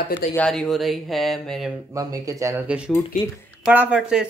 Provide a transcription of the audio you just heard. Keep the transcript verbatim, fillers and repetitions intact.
पे तैयारी हो रही है मेरे मम्मी के चैनल के शूट की। फटाफट से।